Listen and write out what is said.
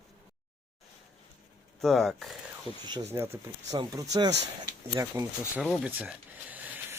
Так, хочу ще зняти сам процес, як воно це все робиться.